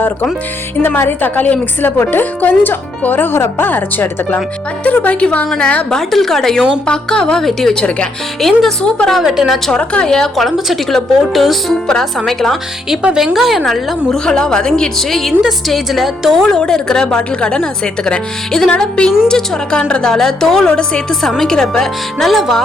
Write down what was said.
இருக்கும். இந்த மாதிரி தக்காளியை மிக்சியில் போட்டு கொஞ்சம் கொர கொரப்பாக அரைச்சி எடுத்துக்கலாம். 10 ரூபாய்க்கு வாங்கின பாட்டில் காடையும் பக்காவாக வெட்டி வச்சிருக்கேன். இந்த சூப்பராக வெட்டின சொரக்காயை குழம்பு சட்டிக்குள்ளே போட்டு சூப்பராக சமைக்கலாம். இப்போ வெங்காயம் நல்லா முருகலாக வதங்கிடுச்சு. இந்த ஸ்டேஜில் தோலோடு இருக்கிற பாட்டில் காடை நான் சேர்த்துக்கிறேன். இதனால பிஞ்சு சொரக்கான்றதால தோலோட சேர்த்து சமைக்கிறப்ப நல்லா